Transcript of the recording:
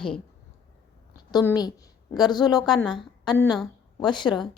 आहे. तुम्ही गरजू लोकांना अन्न, वस्त्र.